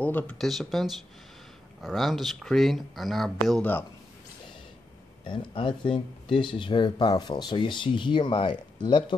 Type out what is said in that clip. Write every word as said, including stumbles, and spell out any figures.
All the participants around the screen are now built up. And I think this is very powerful. So you see here my laptop.